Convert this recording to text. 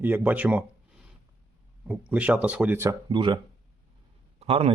І як бачимо, лещата сходяться дуже гарно.